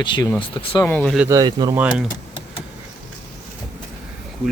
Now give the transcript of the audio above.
У нас так само виглядають нормально.